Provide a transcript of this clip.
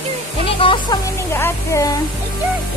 Ini kosong, ini nggak ada.